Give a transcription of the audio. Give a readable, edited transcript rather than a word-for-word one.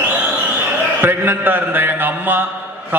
பிரெக்னண்டா இருந்த எங்க அம்மா.